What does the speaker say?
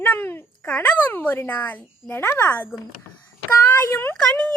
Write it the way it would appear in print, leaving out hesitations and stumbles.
நம் கனவும் ஒரு நாள் நனவாகும். காயும் கனியும்.